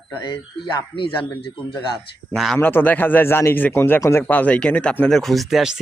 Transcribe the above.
এই আপনিই জানবেন যে কোন জায়গা আছে। না, আমরা তো দেখা যায় জানি যে কোন জায়গায় কোন জায়গায় পাওয়া যায়, এখানে তো আপনাদের খুঁজতে আসছি।